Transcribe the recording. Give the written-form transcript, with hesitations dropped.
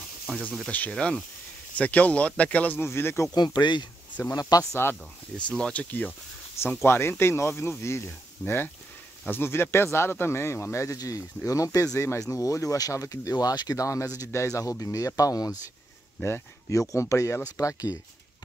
Onde as novilhas tá cheirando. Esse aqui é o lote daquelas novilhas que eu comprei semana passada, ó. Esse lote aqui, ó. São 49 novilhas, né? As novilhas pesadas também, uma média de... Eu não pesei, mas no olho eu acho que dá uma média de 10 arroba e meia para 11, né? E eu comprei elas para quê?